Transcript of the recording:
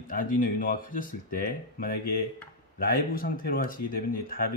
아두이노 유노가 켜졌을 때 만약에 라이브 상태로 하시게 되면